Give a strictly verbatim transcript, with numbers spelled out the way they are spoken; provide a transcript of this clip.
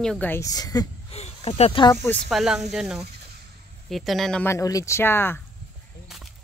Nyo guys. Katatapos pa lang dun, oh. Dito na naman ulit siya.